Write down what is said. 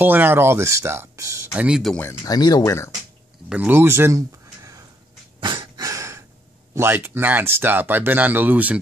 Pulling out all the stops. I need the win. I need a winner. Been losing like nonstop. I've been on the losing